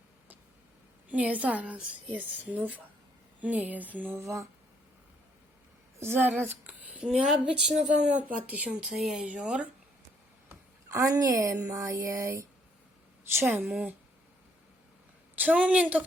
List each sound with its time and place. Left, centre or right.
1.0 s a woman's voice: right
4.2 s music: right
6.0 s speech: right
7.0 s speech: centre
7.9 s a woman's voice: right
9.2 s a woman's voice: right
10.8 s a woman's voice: right
11.6 s music: right
15.4 s a woman's voice: right